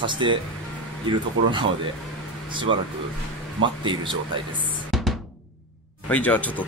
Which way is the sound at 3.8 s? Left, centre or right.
Centre.